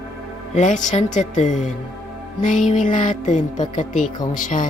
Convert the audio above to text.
และฉันจะตื่น ในเวลาตื่นปกติของฉัน